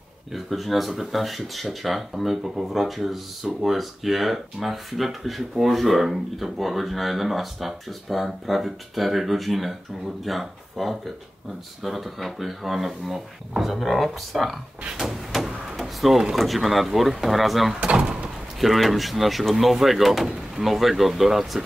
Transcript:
Jest godzina za 15 trzecia, a my po powrocie z USG na chwileczkę się położyłem i to była godzina 11. Przespałem prawie 4 godziny w ciągu dnia. Fuck it. Więc Dorota chyba pojechała na wymowę. Zabrała psa. Znowu wychodzimy na dwór. Tym razem kierujemy się do naszego nowego doradcy.